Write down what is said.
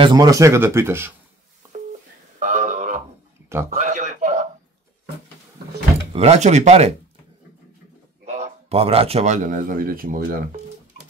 Ne znam, moraš njega da pitaš. A, dobro. Tako. Vraća li pare? Vraća li pare? Da. Pa vraća valjda, ne znam, vidjet ćemo ovih dana.